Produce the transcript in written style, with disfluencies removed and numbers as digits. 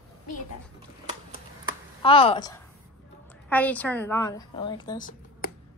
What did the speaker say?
Me either. Oh, how do you turn it on? I like this.